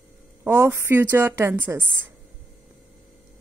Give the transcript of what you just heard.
of future tenses.